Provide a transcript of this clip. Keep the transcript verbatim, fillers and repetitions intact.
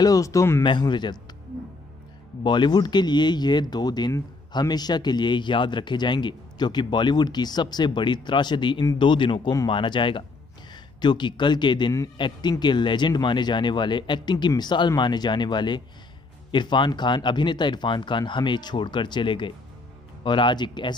Hello दोस्तों, मैं हूं रजत। बॉलीवुड के लिए ये दो दिन हमेशा के लिए याद रखे जाएंगे, क्योंकि बॉलीवुड की सबसे बड़ी त्रासदी इन दो दिनों को माना जाएगा। क्योंकि कल के दिन एक्टिंग के लेजेंड माने जाने वाले, एक्टिंग की मिसाल माने जाने वाले इरफान खान, अभिनेता इरफान खान हमें छोड़कर चले गए। और आज एक ऐसे